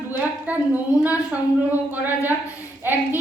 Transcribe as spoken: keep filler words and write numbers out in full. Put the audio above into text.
দু একটা নমুনা সংগ্রহ করা যাক। একদিন।